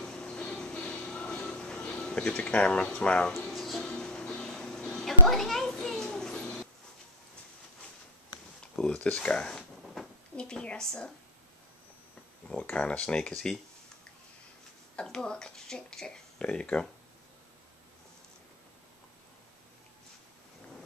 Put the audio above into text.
Look at the camera, smile. I'm holding icing. Who is this guy? Nippy Russell. What kind of snake is he? A boa constrictor. There you go.